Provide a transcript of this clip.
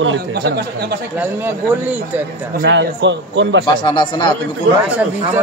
লালমিয়া গল্লি তো একটা। না, কোন বাসা? বাসা না আছে না, তুমি কোন বাসা? ভিতরে।